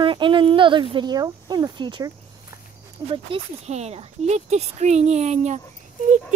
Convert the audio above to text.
In another video in the future. But this is Hannah. Lick the screen, Hannah. Lick the